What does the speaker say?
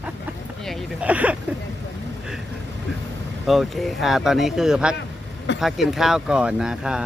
นี่อย่างอีก โอเคค่ะ ตอนนี้คือพักกินข้าวก่อนนะคะ